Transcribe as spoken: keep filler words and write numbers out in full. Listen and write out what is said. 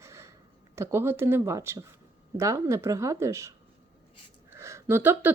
Такого ти не бачив, да? Не пригадуєш? Ну, тобто.